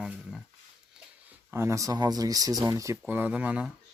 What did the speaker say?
Mavjud. Ayniqsa hozirgi sezoni kelib qoladi mana.